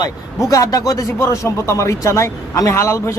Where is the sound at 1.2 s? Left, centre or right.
Left.